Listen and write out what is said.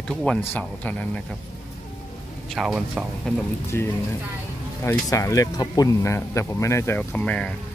ทุกวันเสาร์เท่านั้นนะครับ เช้าวันเสาร์ขนมจีนนะ ภาคอีสานเรียกข้าวปุ้นนะแต่ผมไม่แน่ใจว่าคแม